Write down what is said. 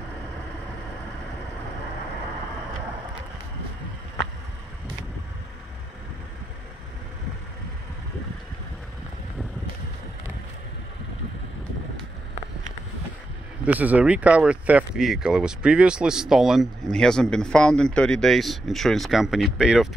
This is a recovered theft vehicle. It was previously stolen and hasn't been found in 30 days. Insurance company paid off.